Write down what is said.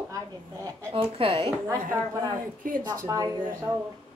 I did that. Okay. I started when I was about 5 years old.